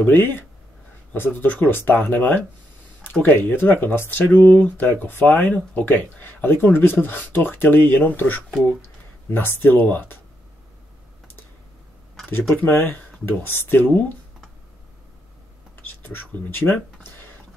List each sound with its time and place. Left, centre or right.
0.0 s speech: left
4.4 s speech: centre
9.7 s speech: left
12.5 s speech: left
16.1 s speech: left